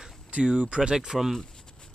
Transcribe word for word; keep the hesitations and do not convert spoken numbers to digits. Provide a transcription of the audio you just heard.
to protect from.